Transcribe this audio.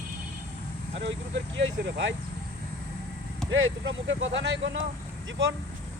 আরে ওই গ্রুপের কি হয়েছে রে ভাই? এই তোমরা মুখে কথা নাই কোনো জীবন।